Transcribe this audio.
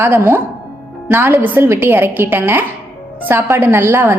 சாதமும் 4 விசில் விட்டு இறக்கிட்டேங்க. சாப்பாடு நல்லா.